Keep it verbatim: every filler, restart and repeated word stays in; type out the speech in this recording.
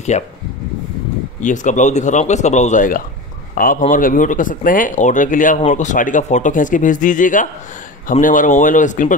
देखिए आप, ये इसका ब्लाउज दिखा रहा हूँ आपको, इसका ब्लाउज आएगा। आप हमारे कभी ऑर्डर कर सकते हैं। ऑर्डर के लिए आप हमारे को साड़ी का फोटो खींच के भेज दीजिएगा। हमने हमारा मोबाइल और स्क्रीन पर।